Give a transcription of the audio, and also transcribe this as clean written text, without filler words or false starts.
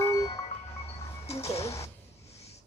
Okay.